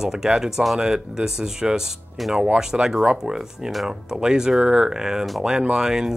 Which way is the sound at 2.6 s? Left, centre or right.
Centre.